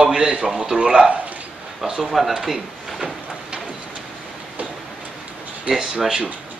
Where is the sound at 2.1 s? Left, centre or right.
Centre.